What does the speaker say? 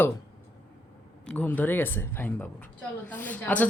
ঘুম ধরে গেছে ফাহিম বাবুর। চলো তাহলে। আচ্ছা।